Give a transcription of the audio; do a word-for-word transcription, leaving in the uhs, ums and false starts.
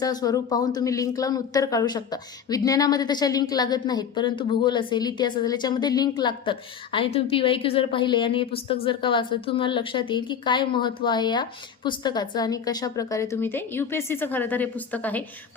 स्वरूप पाहून तुम्ही लिंक लावून उत्तर काढू शकता. विज्ञानामध्ये तशा लिंक लागत नाहीत, परंतु भूगोल असेल, इतिहास असेल, याच्यामध्ये लिंक लागतात. आणि तुम्ही P Y Q जर पाहिले आणि हे पुस्तक जर का वाचलं, तुम्हाला लक्षात येईल की काय महत्त्व आहे या पुस्तकाचं आणि कशा प्रकारे तुम्ही ते U P S सीचं खरं तर हे पुस्तक आहे.